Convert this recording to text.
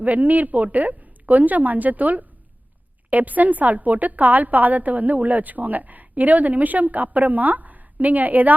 வெந்நீர் போட்டு கொஞ்சம் மஞ்சத்தூள், எப்சம் சால்ட் போட்டு கால் பாதத்தை வந்து உள்ளே வச்சுக்கோங்க. 20 நிமிஷம்க்கு அப்புறமா நீங்கள் ஏதாவது